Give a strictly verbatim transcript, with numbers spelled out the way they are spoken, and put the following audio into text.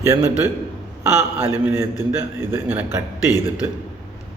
എന്നിട്ട് ആ അലുമിനിയത്തിന്റെ ഇത് ഇങ്ങനെ കട്ട് ചെയ്തിട്ട്.